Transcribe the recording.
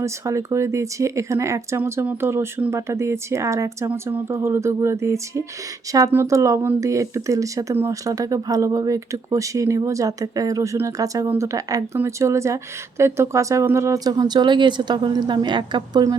ফালি করে দিয়েছি। এখানে 1 চামচের মতো রসুন বাটা দিয়েছি আর 1 চামচের মতো হলুদের গুঁড়ো দিয়েছি। স্বাদ মতো লবণ দিয়ে একটু তেলের সাথে মশলাটাকে ভালোভাবে একটু কষিয়ে নিব, যাতে রসুনের কাঁচা গন্ধটা একদমই চলে যায়। তো এই তো কাঁচা গন্ধটা যখন চলে গিয়েছে তখন কিন্তু আমি 1 কাপ পরিমাণ।